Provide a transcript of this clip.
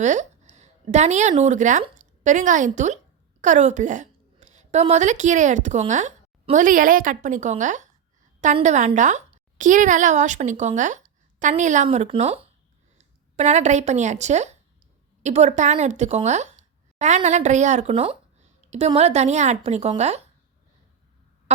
தனியா 100 கிராம், பெருங்காயத்தூள், கருவேப்பிலை. இப்போ முதல்ல கீரையை எடுத்துக்கோங்க. முதல்ல இலையை கட் பண்ணிக்கோங்க, தண்டு வேண்டாம். கீரை நல்லா வாஷ் பண்ணிக்கோங்க, தண்ணி இல்லாமல் இருக்கணும். இப்போ நல்லா ட்ரை பண்ணியாச்சு. இப்போ ஒரு பேன் எடுத்துக்கோங்க. பேன் நல்லா ட்ரையாக இருக்கணும். இப்போ முதல்ல தனியாக ஆட் பண்ணிக்கோங்க.